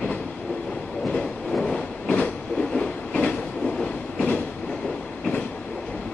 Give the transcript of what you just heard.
(no speech)